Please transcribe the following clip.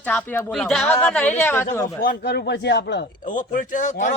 ચા પીવા બોલાવો. પીધા વગર નહીં રહેવાતું હવે. ફોન કરવું પડશે આપડે. ઓ પોલીસ સ્ટેશન કરો.